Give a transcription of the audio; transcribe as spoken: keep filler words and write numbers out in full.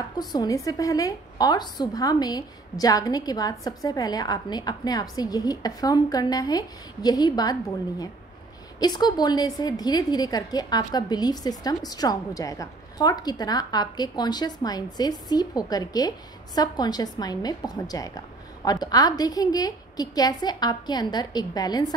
आपको सोने से पहले और सुबह में जागने के बाद सबसे पहले आपने अपने आप से यही अफर्म करना है, यही बात बोलनी है। इसको बोलने से धीरे धीरे करके आपका belief system strong हो जाएगा। थॉट की तरह आपके कॉन्शियस माइंड से सीप होकर के सबकॉन्शियस माइंड में पहुंच जाएगा और तो आप देखेंगे कि कैसे आपके अंदर एक बैलेंस।